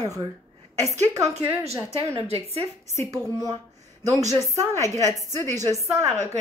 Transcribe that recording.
Heureux? Est-ce que quand que j'atteins un objectif, c'est pour moi? Donc, je sens la gratitude et je sens la reconnaissance.